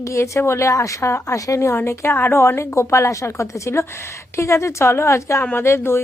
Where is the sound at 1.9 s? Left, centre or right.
Left.